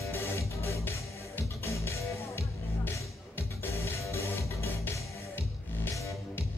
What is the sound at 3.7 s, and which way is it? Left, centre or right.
Music, left.